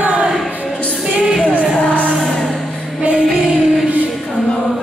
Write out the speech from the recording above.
Just because I said maybe you should come over.